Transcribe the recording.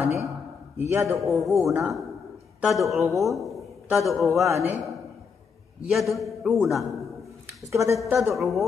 यदउवूना, तदउवो, तदउवाने, यदऊना। उसके बाद है तदउवो।